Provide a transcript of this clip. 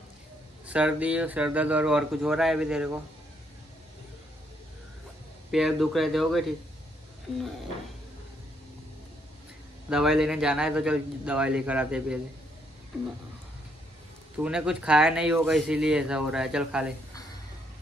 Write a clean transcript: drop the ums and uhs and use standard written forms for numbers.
सर्दी, सर दर्द और कुछ हो रहा है अभी तेरे को? पैर दुख रहे थे, हो गए ठीक? दवाई लेने जाना है तो चल दवाई लेकर आते हैं पहले। तूने कुछ खाया नहीं होगा इसीलिए ऐसा हो रहा है, चल खा ले।